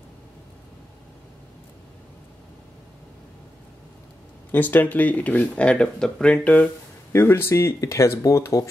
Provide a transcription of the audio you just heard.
Instantly it will add up the printer. You will see it has both options.